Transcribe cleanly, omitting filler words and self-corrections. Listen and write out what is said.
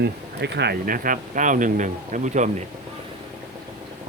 ไอ้ไข่นะครับ 911ท่านผู้ชมเนี่ย